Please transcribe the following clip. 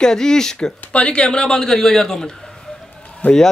है जी, इश्क। भाजी कैमरा बंद करियो यार 2 मिनट। भैया।